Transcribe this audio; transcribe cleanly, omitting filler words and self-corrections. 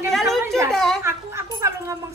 Ya lucu deh. Aku kalau ngomong.